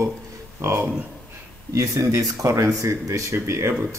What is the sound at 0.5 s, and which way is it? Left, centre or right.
Speech, right.